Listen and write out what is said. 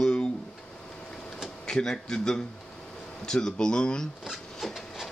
Glue connected them to the balloon.